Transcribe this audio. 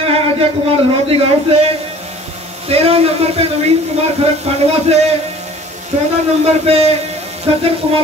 है अजय कुमार धनौती गांव से, 13 नंबर पे नवीन कुमार खड़क पांडवा से, 14 नंबर पे सज्जन कुमार।